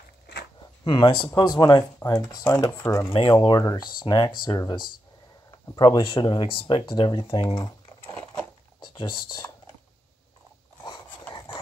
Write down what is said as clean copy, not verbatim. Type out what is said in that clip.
I suppose when I signed up for a mail order snack service, I probably should have expected everything to just...